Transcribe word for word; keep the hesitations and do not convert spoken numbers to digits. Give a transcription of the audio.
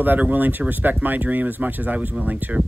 That are willing to respect my dream as much as I was willing to.